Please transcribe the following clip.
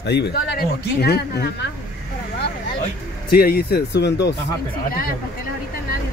Ahí ve. Dólares de enchiladas nada más. Para abajo, dale. Sí, ahí se suben dos. Ajá, pero enchiladas, pasteles ahorita nadie.